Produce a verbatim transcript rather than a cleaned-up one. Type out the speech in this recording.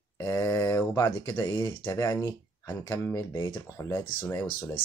آه وبعد كده إيه تابعني، هنكمل بقية الكحولات الثنائية والثلاثيه.